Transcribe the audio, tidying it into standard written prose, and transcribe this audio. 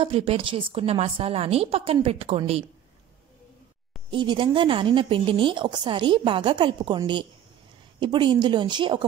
Prepare చేసుకున్న మసాలాని పక్కన పెట్టుకోండి. ఈ విధంగా నానిన పిండిని ఒకసారి బాగా కలుపుకోండి. ఇప్పుడు ఇందులోంచి ఒక